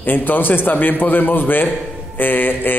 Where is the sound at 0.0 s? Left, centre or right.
Left.